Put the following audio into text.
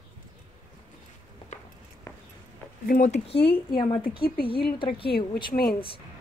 Δημοτική Ιαματική Πηγή Λουτρακίου, which means